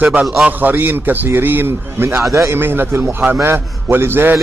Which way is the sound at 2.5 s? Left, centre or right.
Right.